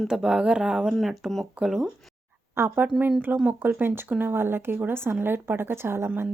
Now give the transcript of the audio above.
అంత బాగా రావన్నట్టు మొక్కలు. అపార్ట్మెంట్లో మొక్కలు పెంచుకునే వాళ్ళకి కూడా సన్లైట్ పడక చాలామంది.